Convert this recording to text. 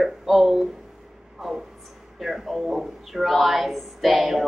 Old, dry, stale.